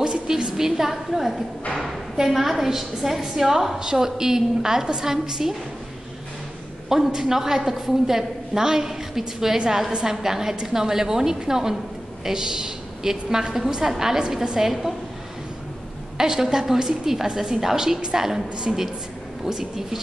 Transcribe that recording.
Positives Bild angeschaut. Der Mann, der war 6 Jahre schon im Altersheim gewesen. Und nachher hat er gefunden, nein, ich bin zu früh ins Altersheim gegangen, hat sich nochmal eine Wohnung genommen und jetzt macht der Haushalt alles wieder selber. Er ist total positiv. Also das sind auch Schicksale und das sind jetzt positive.